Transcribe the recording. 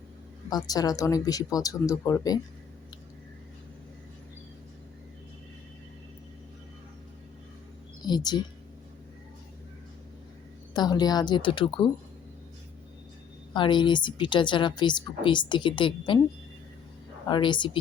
বাচ্চারা তো অনেক বেশি পছন্দ করবে। এই যে, তাহলে আজ এতটুকু। আর এই রেসিপিটা যারা ফেসবুক পেজ থেকে দেখবেন আর রেসিপি।